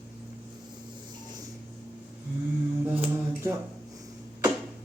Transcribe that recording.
Baca.